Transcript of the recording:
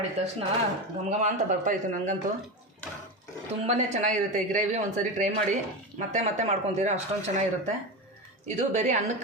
ಮಾಡಿದ ತಕ್ಷಣ ಘಮ ಘಮ ಅಂತ ಬರ್ತಾಯಿತ್ತು ನನಗಂತೂ. ತುಂಬಾ ಚೆನ್ನಾಗಿರುತ್ತೆ ಈ ಗ್ರೇವಿ. ಒಂದ್ಸರಿ ಟ್ರೈ ಮಾಡಿ, ಮತ್ತೆ ಮತ್ತೆ ಮಾಡ್ಕೊತೀರ, ಅಷ್ಟೊಂದು ಚೆನ್ನಾಗಿರುತ್ತೆ. ಇದು ಬರೀ ಅನ್ನಕ್ಕೆ.